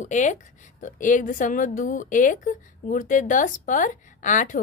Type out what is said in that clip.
1, तो 1.21 गुणते 10 पर 8 हो।